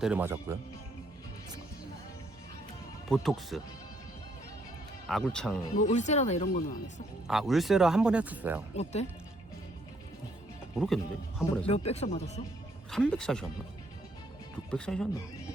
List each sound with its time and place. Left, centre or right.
0.0 s speech: centre
3.1 s speech: centre
5.0 s speech: centre
5.7 s speech: left
7.3 s speech: centre
8.7 s speech: left
10.8 s speech: centre
11.6 s speech: centre
12.9 s speech: centre
14.7 s speech: centre